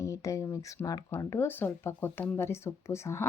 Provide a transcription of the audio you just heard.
ನೀಟಾಗಿ ಮಿಕ್ಸ್ ಮಾಡಿಕೊಂಡು ಸ್ವಲ್ಪ ಕೊತ್ತಂಬರಿ ಸೊಪ್ಪು ಸಹ.